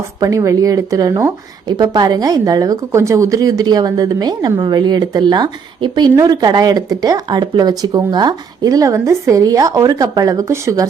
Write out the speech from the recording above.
Of பண்ணி வெளியே எடுத்துடணும். இப்போ பாருங்கள், இந்த அளவுக்கு கொஞ்சம் உதிரி உதிரியாக வந்ததுமே நம்ம வெளியே எடுத்துடலாம். இப்போ இன்னொரு கடாய் எடுத்துட்டு அடுப்பில் வச்சுக்கோங்க. இதில் வந்து சரியாக 1 கப் அளவுக்கு சுகர்.